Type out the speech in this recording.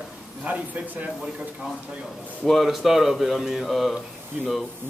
How do you fix that? What did Coach Collins tell you about it? Well, the start of it, I mean, you know, we